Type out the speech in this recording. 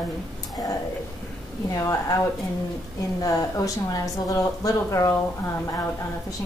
Out in the ocean when I was a little, little girl, out on a fishing.